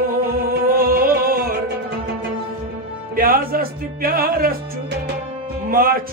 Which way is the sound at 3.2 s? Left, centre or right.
Right.